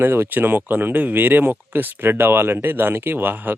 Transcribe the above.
అనేది వచ్చిన మొక్క నుండి వేరే మొక్కకి స్ప్రెడ్ అవ్వాలంటే దానికి వాహక.